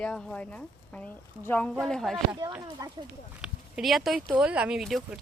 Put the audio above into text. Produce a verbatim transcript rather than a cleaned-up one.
হয় না, মানে জঙ্গলে হয় শাকটা। রিয়া তুই তোল, আমি ভিডিও করছি।